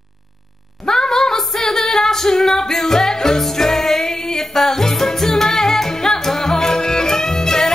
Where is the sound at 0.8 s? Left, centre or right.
Centre.